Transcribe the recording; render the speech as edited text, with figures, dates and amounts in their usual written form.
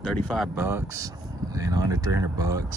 35 bucks, you know, under 300 bucks.